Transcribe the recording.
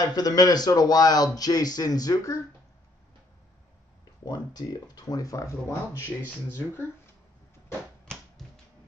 For the Minnesota Wild, Jason Zucker. 20 of 25 for the Wild, Jason Zucker.